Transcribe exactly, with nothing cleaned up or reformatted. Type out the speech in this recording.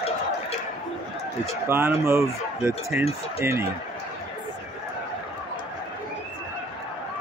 It's bottom of the tenth inning.